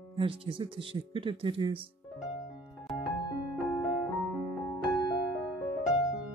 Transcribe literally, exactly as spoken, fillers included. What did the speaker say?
Herkese teşekkür ederiz.